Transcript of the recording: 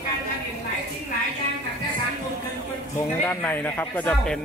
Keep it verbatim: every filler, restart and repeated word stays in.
ตรงด้านในนะครับก็จะเป็น